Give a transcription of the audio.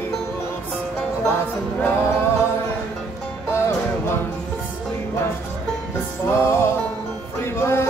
Of Athenry, where once we watched the small free birds.